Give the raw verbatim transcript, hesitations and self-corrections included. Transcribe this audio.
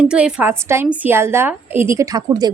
কিন্তু এই first time Sealdah এইদিকে ঠাকুর দেখব।